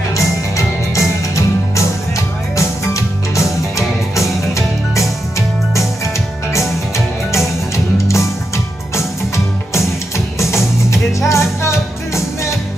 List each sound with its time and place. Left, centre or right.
0.1 s music: left
7.3 s music: left
10.5 s music: left